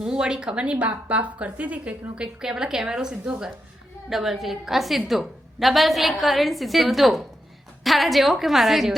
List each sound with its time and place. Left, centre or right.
0.0 s a woman's voice: centre